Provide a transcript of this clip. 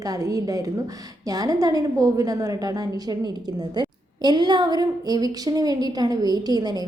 അറിയില്ലായിരുന്നു. ഞാനെന്താണേലും പോവില്ല എന്ന് പറഞ്ഞിട്ടാണ് അനീഷേട്ടൻ ഇരിക്കുന്നത്. എല്ലാവരും എവിക്ഷന് വേണ്ടിയിട്ടാണ് വെയിറ്റ് ചെയ്യുന്നത്.